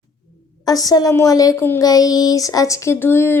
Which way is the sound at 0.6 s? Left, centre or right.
Centre.